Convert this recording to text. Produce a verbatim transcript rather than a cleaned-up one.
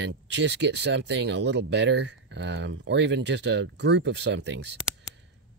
And just get something a little better, um, or even just a group of somethings.